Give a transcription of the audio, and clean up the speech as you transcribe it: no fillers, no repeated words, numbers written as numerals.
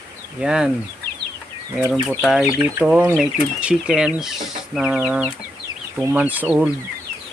Yan. Meron po tayo dito native chickens na 2 months old.